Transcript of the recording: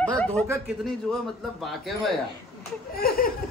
बस धोखा कितनी जो है मतलब वाकई में यार।